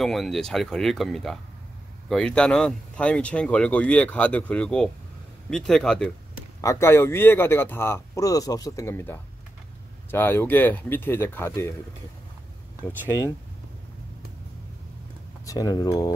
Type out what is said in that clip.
은 이제 잘 걸릴 겁니다. 일단은 타이밍 체인 걸고 위에 가드 걸고 밑에 가드, 아까 요 위에 가드가 다 부러져서 없었던 겁니다. 자, 요게 밑에 이제 가드예요. 이렇게 요 체인을.